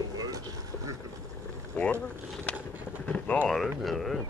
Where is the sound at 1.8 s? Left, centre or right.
Left.